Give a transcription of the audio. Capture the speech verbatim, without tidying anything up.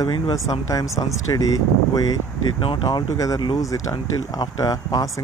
The wind was sometimes unsteady, we did not altogether lose it until after passing.